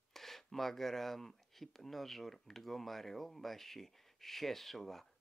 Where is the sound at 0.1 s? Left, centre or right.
Centre.